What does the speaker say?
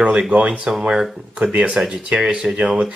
Going somewhere. Could be a Sagittarius you're dealing with.